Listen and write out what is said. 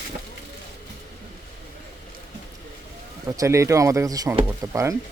আপনারা চাইলে এটাও আমাদের কাছে সংগ্রহ করতে পারেন।